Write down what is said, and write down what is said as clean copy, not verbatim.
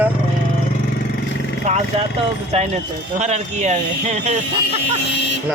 কাজ যা তো চাই না তো তোমার আর কি হবে।